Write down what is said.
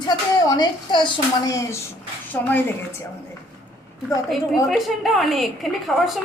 সাথে অনেকটা মানে সময় লেগেছে আমাদের, কিন্তু এই প্রিপারেশনটা অনেক, কিন্তু খাওয়ার সময়।